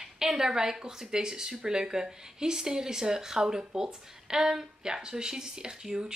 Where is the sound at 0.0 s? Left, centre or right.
Centre.